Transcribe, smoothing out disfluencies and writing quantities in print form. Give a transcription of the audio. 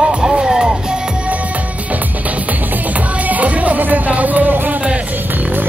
Oh. 260, uno de los grandes.